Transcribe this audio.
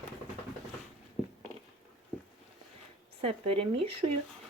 Все перемішую.